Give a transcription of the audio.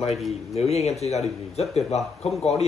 Này thì nếu như anh em xây gia đình thì rất tuyệt vời, không có.